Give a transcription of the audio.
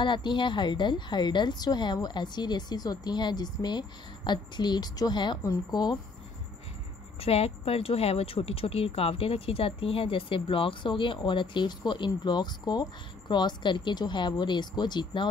आती हैं hurdle. Hurdles जो हैं वो ऐसी रेसेस होती हैं जिसमें एथलीट्स जो हैं उनको ट्रैक पर जो है वो छोटी छोटी रुकावटें रखी जाती हैं, जैसे ब्लॉक्स हो गए, और एथलीट्स को इन ब्लॉक्स को क्रॉस करके जो है वो रेस को जीतना।